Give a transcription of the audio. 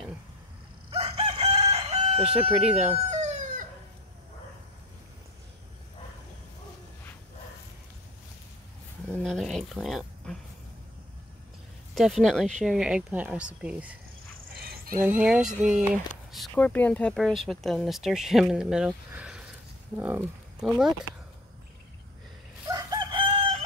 They're so pretty though. Another eggplant. Definitely share your eggplant recipes. And then here's the scorpion peppers with the nasturtium in the middle. Oh look.